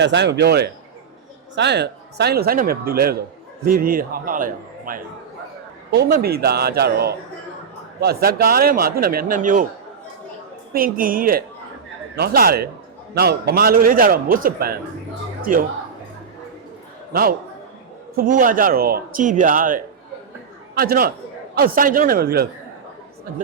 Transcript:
ဆိုင်းကိုပြောတယ်ဆိုင်းဆိုင်းလို့ဆိုင်းနာမည်ဘယ်သူလဲဆိုလေပြေဟာလှလိုက်အောင်မိုက်ပိုးမပီတာကကြတော့သူကဇက်ကားထဲမှာသူ့နာမည်နှစ်မျိုးပင်ကီတဲ့နော်လှတယ်နောက်ဗမာလိုလေးကြတော့မိုးစပန်ကြည့်အောင်နောက်ဖူးဖူးကကြတော့ကြည်ပြားတဲ့အာကျွန်တော်အောက်ဆိုင်ကျွန်တော်နာမည်ဘယ်သူလဲ။